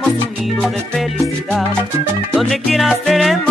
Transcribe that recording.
Un nido de felicidad. Donde quiera seremos.